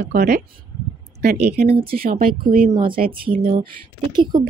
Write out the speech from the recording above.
করে। আর এখানে হচ্ছে সবাই খুবই মজায় ছিল, দেখে খুব।